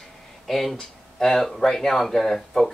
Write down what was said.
And right now I'm going to focus.